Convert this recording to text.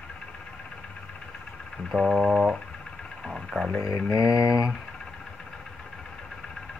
Untuk kali ini.